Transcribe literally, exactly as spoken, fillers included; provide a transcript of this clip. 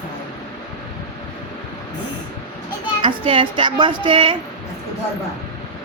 আস্তে আস্তে আব্বু, আস্তে। আজকে ধরবা।